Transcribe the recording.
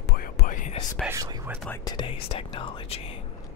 Boy, oh boy, especially with like today's technology.